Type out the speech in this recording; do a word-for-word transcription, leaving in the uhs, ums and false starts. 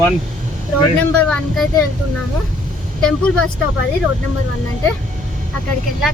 Road number వన్కి అయితే వెళ్తున్నాము. Temple bus stop అది, road number one అంటే. అక్కడికి వెళ్ళాక.